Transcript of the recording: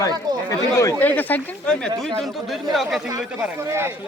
দুইজন তো দুইজন ক্যাচিং লইতে পারেন।